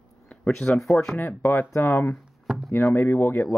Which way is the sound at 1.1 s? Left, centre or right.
Left.